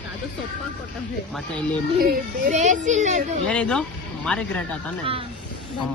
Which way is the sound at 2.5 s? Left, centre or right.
Centre.